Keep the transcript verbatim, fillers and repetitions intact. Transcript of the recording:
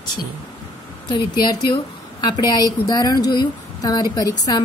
છે. તો વિદ્યાર્થીઓ, આપણે આ એક ઉદાહરણ જોયું. તમારી પરીક્ષામાં.